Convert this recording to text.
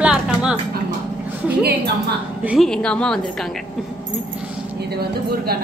இருக்காமா? ஆமா, இங்க எங்க அம்மா. எங்க அம்மா வந்திருக்காங்க. இது வந்து ஊறுகாய்.